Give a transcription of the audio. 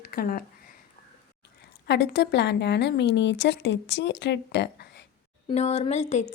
Colour. അടുത്ത പ്ലാന്റാണ് miniature തെച്ചി റെഡ്. നോർമൽ തെച്ചി.